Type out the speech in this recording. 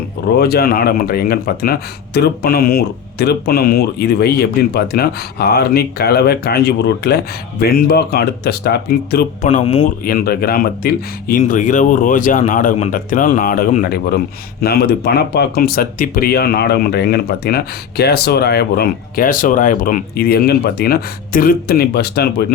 ரோஜா நாடகமன்றம் எங்கன்னு பார்த்தீங்கன்னா திருப்பனமூர். இது வை எப்படின்னு பார்த்தீங்கன்னா ஆர்னி கலவை காஞ்சிபுரம் ரோட்டில் வெண்பாக்கம் அடுத்த ஸ்டாப்பிங் திருப்பனமூர் என்ற கிராமத்தில் இன்று இரவு ரோஜா நாடகமன்றத்தினால் நாடகம் நடைபெறும். நமது பணப்பாக்கம் சக்தி பிரியா நாடகமன்றம் எங்கன்னு பார்த்தீங்கன்னா கேசவராயபுரம். இது எங்கன்னு பார்த்தீங்கன்னா திருத்தணி பஸ் ஸ்டாண்ட் போயிட்டுனா.